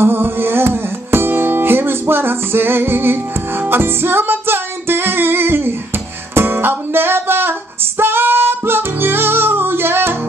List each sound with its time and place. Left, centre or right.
0.0 s music: right